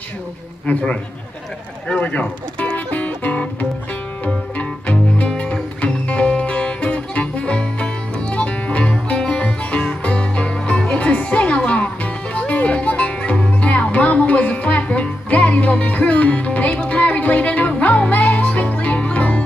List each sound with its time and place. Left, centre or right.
0.7 s a man's voice: left
2.0 s music: left